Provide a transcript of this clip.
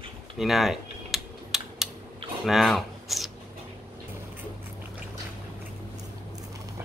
Nina. Nào.